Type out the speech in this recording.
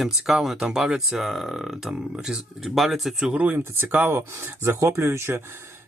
Цікаво, вони там бавляться цю гру, їм це цікаво, захоплююче.